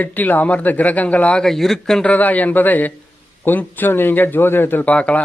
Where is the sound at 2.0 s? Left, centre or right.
Left.